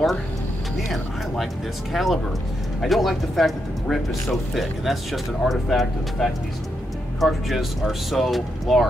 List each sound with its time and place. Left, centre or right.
2.0 s speech: centre